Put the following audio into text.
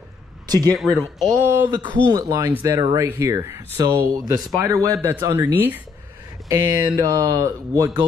To get rid of all the coolant lines that are right here. So the spider web that's underneath and what goes